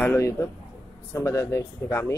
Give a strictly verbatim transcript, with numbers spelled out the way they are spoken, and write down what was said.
Halo YouTube, selamat datang di video kami.